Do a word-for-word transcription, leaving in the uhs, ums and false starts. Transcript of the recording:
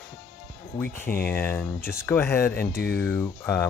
We can just go ahead and do, um,